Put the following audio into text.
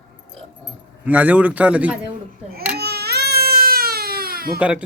ఇంకా అదే ఉడుకుతా అది. అదే ఉడుకుతుంది. నువ్వు కరెక్ట్.